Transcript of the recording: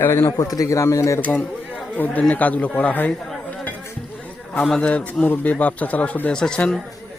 এরা যেন প্রতিটি গ্রামে যেন এরকম উদ্যোগ নিয়ে কাজগুলো করা হয়। আমাদের মুরব্বী বাপ চাচারা শুধু এসেছেন।